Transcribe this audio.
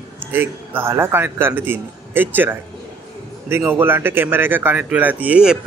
ඒක ගහලා කනෙක්ට් කරන්න තියෙන්නේ. එච්චරයි. ඉතින් ඔයගොල්ලන්ට කැමරා එක කනෙක්ට් වෙලා තියෙයි.